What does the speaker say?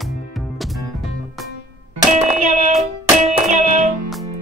Yellow, yellow.